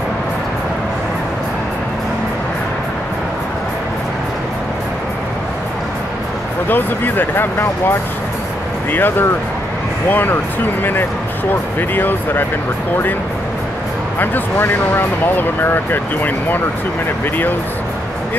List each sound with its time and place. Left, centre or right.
6.7 s speech: left
8.9 s speech: left
14.2 s speech: left